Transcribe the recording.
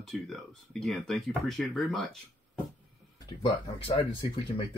To those. Again, thank you. Appreciate it very much. But I'm excited to see if we can make